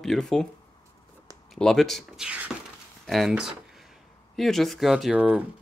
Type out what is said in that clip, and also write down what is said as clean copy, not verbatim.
Beautiful. Love it. And you just got your